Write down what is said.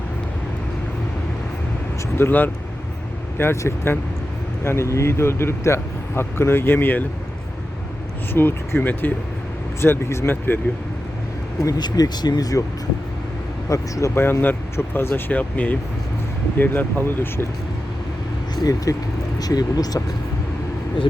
Çadırlar gerçekten, yani yiğidi öldürüp de hakkını yemeyelim. Suud hükümeti güzel bir hizmet veriyor. Bugün hiçbir eksiğimiz yoktu. Bakın şurada bayanlar, çok fazla şey yapmayayım. Yerler halı döşeli. Şu erkek şeyi bulursak. Mesela.